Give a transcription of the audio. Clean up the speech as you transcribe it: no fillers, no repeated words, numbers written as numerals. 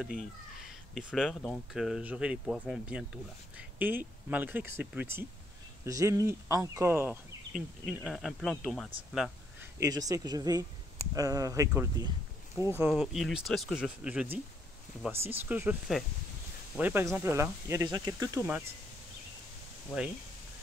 Des fleurs, donc j'aurai les poivrons bientôt là. Et malgré que c'est petit, j'ai mis encore un plant de tomate là. Et je sais que je vais récolter. Pour illustrer ce que je dis, voici ce que je fais. Vous voyez par exemple là, il y a déjà quelques tomates. Vous voyez?